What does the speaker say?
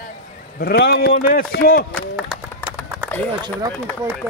Bravo, Neso! Inače, vratno tvoj.